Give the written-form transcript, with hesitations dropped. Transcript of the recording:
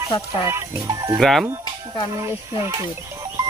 সরকার। গ্রাম? গ্রামে ইসমাইলপুর।